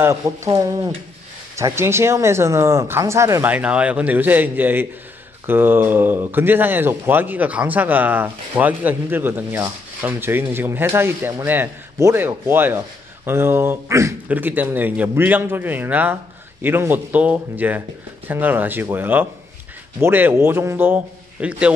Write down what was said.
보통 자격증 시험에서는 강사를 많이 나와요. 근데 요새 이제 그 근대상에서 구하기가 강사가 구하기가 힘들거든요. 그럼 저희는 지금 회사이기 때문에 모래가 고와요. 그렇기 때문에 이제 물량 조절이나 이런 것도 이제 생각을 하시고요. 모래 5 정도 1대5.